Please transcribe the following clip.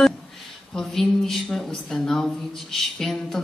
Powinniśmy ustanowić święto.